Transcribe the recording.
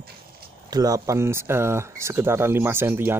8 sekitaran 5 sentian.